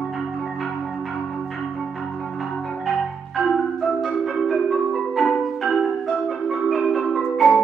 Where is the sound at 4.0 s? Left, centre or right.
Centre.